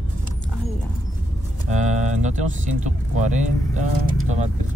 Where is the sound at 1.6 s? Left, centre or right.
Centre.